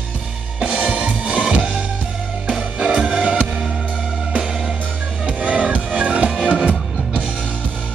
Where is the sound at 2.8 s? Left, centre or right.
Right.